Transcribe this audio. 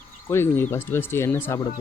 கோழி குஞ்சு first first என்ன சாப்பிட.